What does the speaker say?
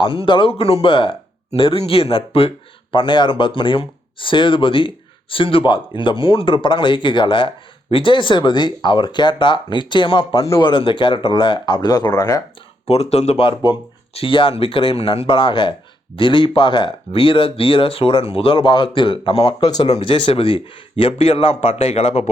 அந்த அளவுக்கு ரொம்ப நெருங்கிய நட்பு. பண்ணையாரும் பத்மினியும், சேதுபதி, சிந்துபாத் இந்த 3 படங்களை இயக்கியதால விஜய் சேதுபதி அவர் கேட்டால் நிச்சயமாக பண்ணுவார் அந்த கேரக்டரில் அப்படி தான் சொல்கிறாங்க. பொறுத்து வந்து பார்ப்போம். சியான் விக்ரம் நண்பனாக திலீப்பாக வீர தீர சூரன் முதல் பாகத்தில் நம்ம மக்கள் செல்வன் விஜய் சேதுபதி எப்படியெல்லாம் பட்டை கலப்ப.